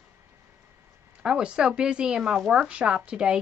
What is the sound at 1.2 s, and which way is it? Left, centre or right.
A woman's voice, centre.